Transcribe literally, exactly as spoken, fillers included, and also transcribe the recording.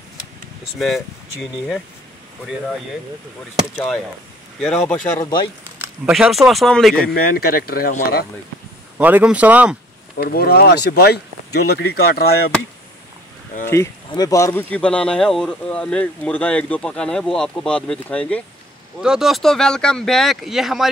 इसमें चीनी है और ये रहा ये, और इसमें चाय है। ये रहा बशारत भाई। बशारत साहब अस्सलाम वालेकुम। ये मेन कैरेक्टर है हमारा। वालेकुम सलाम। और वो रहा आसिफ भाई जो लकड़ी काट रहा है अभी। ठीक। हमें बारबेक्यू बनाना है और हमें मुर्गा एक दो पकाना है, वो आपको बाद में दिखाएंगे। तो दोस्तों welcome back, ये हमारी।